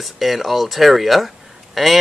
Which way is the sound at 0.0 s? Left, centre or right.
Centre.